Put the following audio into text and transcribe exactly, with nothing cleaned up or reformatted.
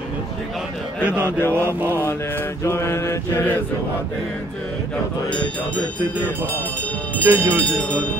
Tendan dewa male, joene chere sewa tenze, jato ye shabe side ba, tenjo.